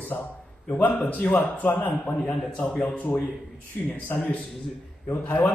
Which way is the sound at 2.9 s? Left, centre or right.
Left.